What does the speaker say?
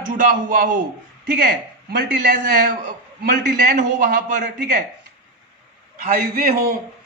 जुड़ा हुआ हो, ठीक है, मल्टीलेन हो वहां पर, ठीक है, हाईवे हो।